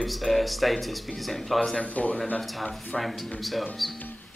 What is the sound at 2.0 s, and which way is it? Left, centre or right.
Speech, left.